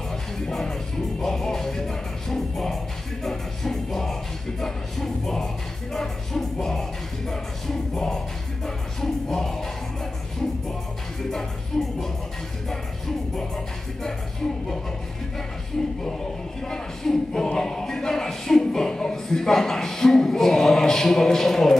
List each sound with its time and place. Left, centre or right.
0.1 s music: centre
11.7 s music: centre
16.6 s music: centre